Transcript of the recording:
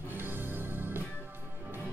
(no speech)